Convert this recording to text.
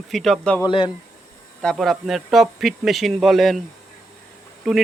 Fit of the বলেন, তারপর আপনার top fit machine বলেন, টুনি।